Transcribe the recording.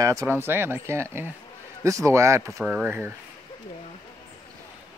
That's what I'm saying. I can't, yeah. This is the way I'd prefer it right here. Yeah.